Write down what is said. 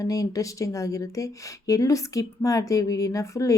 Interesting ಆಗಿರುತ್ತೆ. ಎಲ್ಲೂ skip ಮಾಡದೆ ವಿಡಿಯೋನ ಫುಲ್.